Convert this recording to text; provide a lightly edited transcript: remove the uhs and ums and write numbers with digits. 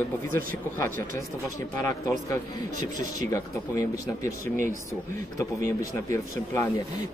Bo widzę, że się kochacie, a często właśnie para aktorska się prześciga, kto powinien być na pierwszym miejscu, kto powinien być na pierwszym planie.